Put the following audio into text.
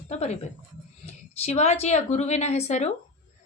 ಅಂತ ಬರಿಬೇಕು. ಶಿವಾಜಿಯ ಗುರುವಿನ ಹೆಸರು?